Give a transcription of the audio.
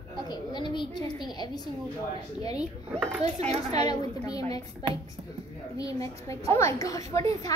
Okay, we're gonna be testing every single board out. You ready? First, we're gonna start out with the BMX bikes. The BMX bikes. Oh my gosh, what is happening?